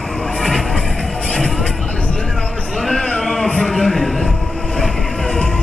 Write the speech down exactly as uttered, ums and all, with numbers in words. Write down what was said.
Alles drin, alles drin, oh, voll geil, ne?